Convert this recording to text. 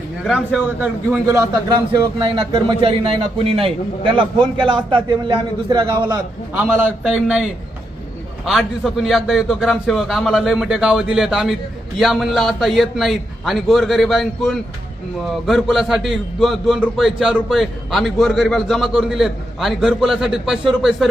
ग्रामसेवकाकडे घेऊन गेलो असता ग्रामसेवक नाही ना कर्मचारी नाही ना कुणी नाही. त्यांना फोन केला असता ते म्हणले आम्ही दुसऱ्या गावाला, आम्हाला टाइम नाही, 8 दिवसातून एकदा येतो ग्रामसेवक, आम्हाला लय मोठे गावं दिलेत, आम्ही या म्हणलं असता येत नाहीत. आणि गोरगरिबांकडून घरकुलासाठी 2 रुपये 4 रुपये आम्ही गोरगरिबाला जमा करून दिलेत आणि घरकुलासाठी 500 रुपये.